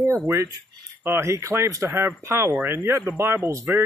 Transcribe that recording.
which he claims to have power. And yet the Bible's very